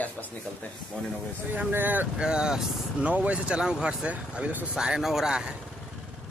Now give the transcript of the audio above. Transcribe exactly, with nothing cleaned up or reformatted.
आसपास निकलते हैं, पौने नौ बजे से। हमने नौ बजे से चला हूँ घर से, अभी दोस्तों साढ़े नौ हो रहा है।